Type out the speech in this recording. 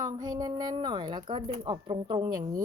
องให้แน่นๆหน่อย แล้วก็ดึงออกตรงๆอย่างนี้